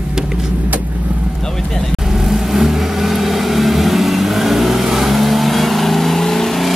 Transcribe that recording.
De amúgy tényleg.